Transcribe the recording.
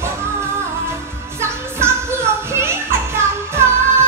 Răng sang vương khí mạch đàn thơ.